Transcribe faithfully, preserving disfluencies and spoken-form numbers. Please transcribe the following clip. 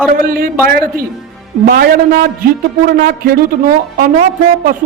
અરવલ્લી બાયડથી. બાયડના જીતપુરના ખેડૂતનો અનોખો પશુ.